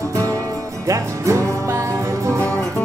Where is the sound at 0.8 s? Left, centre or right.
Right.